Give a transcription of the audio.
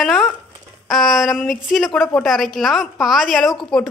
ஏன்னா நம்ம மிக்சியில் கூட போட்டு அரைக்கலாம். பாதி அளவுக்கு போட்டு.